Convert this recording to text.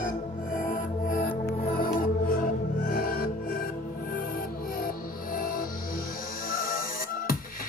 (no speech)